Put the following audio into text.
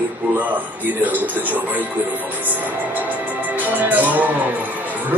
পোলা দিনের মধ্যে জবাই করে ফেলাইছে।